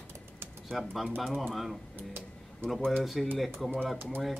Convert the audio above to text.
O sea, van mano a mano. Uno puede decirles cómo es.